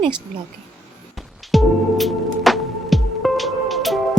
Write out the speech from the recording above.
Next ব্লগে।